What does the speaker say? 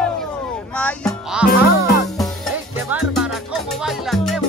Mayo, ajá. ¡Ey, qué bárbara! ¡Cómo baila! ¡Qué